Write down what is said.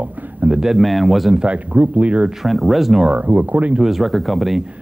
And the dead man was in fact group leader Trent Reznor, who, according to his record company,